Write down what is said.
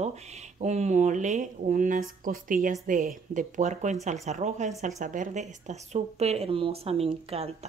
Un mole, unas costillas de puerco en salsa roja, en salsa verde. Está súper hermosa, me encanta.